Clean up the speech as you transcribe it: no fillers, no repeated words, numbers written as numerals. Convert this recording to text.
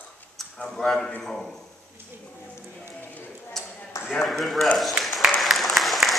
I'm glad to be home. We had a good rest.